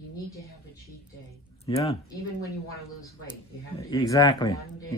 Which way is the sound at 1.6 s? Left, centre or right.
Centre.